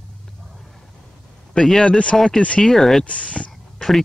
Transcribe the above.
But yeah, this hawk is here. It's pretty